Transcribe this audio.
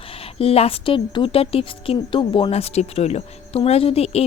লাস্টের দুটা টিপস কিন্তু বোনাস টিপস রইল। তোমরা যদি এই